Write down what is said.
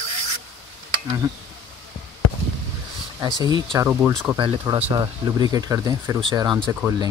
ऐसे ही चारों बोल्ट्स को पहले थोड़ा सा लुब्रिकेट कर दें, फिर उसे आराम से खोल लेंगे।